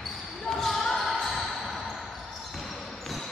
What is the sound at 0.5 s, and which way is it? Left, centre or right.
Basketball bounce, centre.